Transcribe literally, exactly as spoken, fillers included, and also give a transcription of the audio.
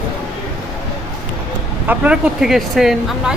আপনারা কোত্থেকে এসেছেন? আমরা।